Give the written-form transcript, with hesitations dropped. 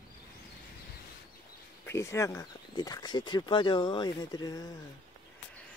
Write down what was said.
비스랑 확실히 들 빠져 얘네들은.